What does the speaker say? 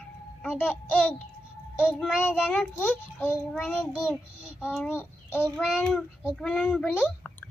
এটা egg, egg মানে জানো কি? এগ মানে ডিম। আমি এগ বানান বলি।